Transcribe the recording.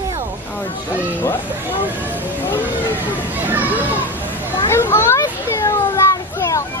Oh, jeez. What? Am I still allowed to kill?